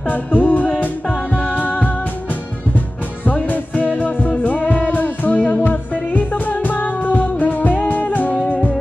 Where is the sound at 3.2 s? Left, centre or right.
Left.